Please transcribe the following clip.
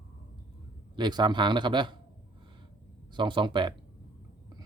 เลขสามหางนะครับเด้อ228